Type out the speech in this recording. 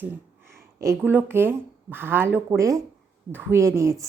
এগুলোকে ভালো করে ধুয়ে নিয়েছি।